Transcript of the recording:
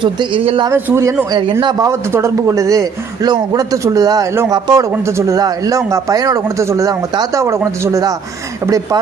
சொத்து, இது எல்லாமே சூரியன் என்ன பாவத்தை தொடர்பு கொள்ளுது, இல்லை உங்கள் குணத்தை சொல்லுதா, இல்லை உங்கள் அப்பாவோட குணத்தை சொல்லுதா, இல்லை உங்கள் பையனோட குணத்தை சொல்லுதா, உங்கள் தாத்தாவோட குணத்தை சொல்லுதா, இப்படி.